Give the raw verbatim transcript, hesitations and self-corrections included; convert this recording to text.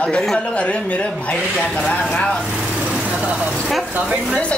गरीब लोग, अरे मेरे भाई ने क्या करा। कमेंट में।